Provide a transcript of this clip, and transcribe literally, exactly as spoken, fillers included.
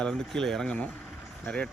அதுலேருந்து கீழே இறங்கணும். நிறைய.